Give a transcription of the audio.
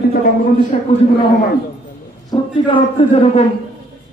বঙ্গবন্ধু শেখ মুজিবুর রহমান সত্যিকার অর্থে যেরকম।